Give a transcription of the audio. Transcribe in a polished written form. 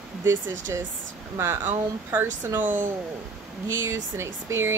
This is just my own personal use and experience.